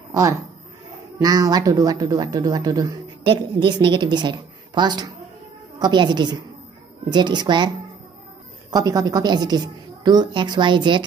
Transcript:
Or now what to do, what to do, what to do, what to do? Take this negative this side. First copy as it is, z square, copy, copy, copy as it is, 2xyz.